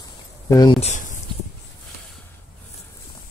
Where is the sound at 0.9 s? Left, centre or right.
Left.